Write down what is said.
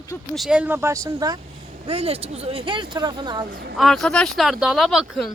Tutmuş elma başında. Böyle her tarafını aldı. Arkadaşlar dala bakın.